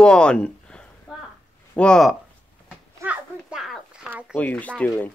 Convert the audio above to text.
Want? What? What? Can't put that outside. What are you doing?